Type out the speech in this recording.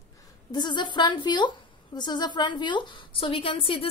This is the front view. This is the front view. So we can see this.